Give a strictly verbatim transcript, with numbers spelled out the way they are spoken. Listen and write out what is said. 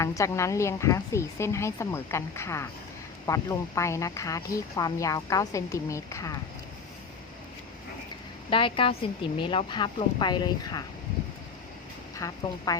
ลังจากนั้นเรียงทั้งสี่เส้นให้เสมอกันค่ะ วัดลงไปนะคะที่ความยาวเก้าเซนติเมตรค่ะ ได้เก้าเซนติเมตรแล้วพับลงไปเลยค่ะ พับลงไป